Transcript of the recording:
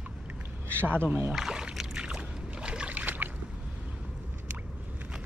啥都没有。